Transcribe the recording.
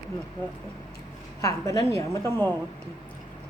ผ่านไปแล้วเหนียงไม่ต้องมอง